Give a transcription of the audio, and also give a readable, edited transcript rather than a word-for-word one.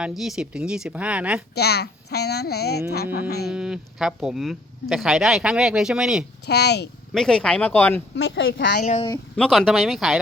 20ถึง25 นะ จ้าใช่นั้นแหละถ้าเขาให้ ครับผมแต่ขายได้ครั้งแรกเลยใช่ไหมนี่ ใช่ ไม่เคยขายมาก่อน ไม่เคยขายเลย เมื่อก่อนทำไมไม่ขาย